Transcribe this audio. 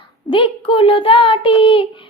దిక్కులు దాటి.